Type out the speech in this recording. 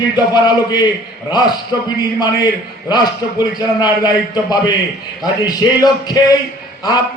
দফার আলোকে রাষ্ট্র বিনির্মাণের, রাষ্ট্র পরিচালনার দায়িত্ব পাবে। কাজে সেই লক্ষ্যেই।